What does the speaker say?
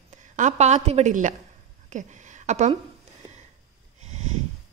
ആ പാത്ത് ഇവിടെ ഇല്ല. ഓക്കെ, അപ്പം.